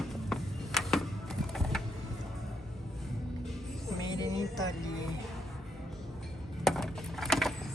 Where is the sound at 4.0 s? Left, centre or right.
Centre.